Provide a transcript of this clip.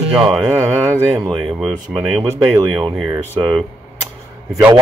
John. My name's Emily. My name was Bailey on here. So if y'all